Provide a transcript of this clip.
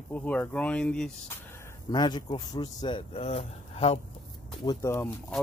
People who are growing these magical fruits that help with all.